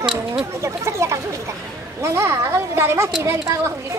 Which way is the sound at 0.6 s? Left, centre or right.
Right.